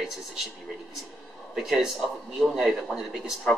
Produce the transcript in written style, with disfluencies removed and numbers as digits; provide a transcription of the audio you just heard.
It should be really easy, because we all know that one of the biggest problems.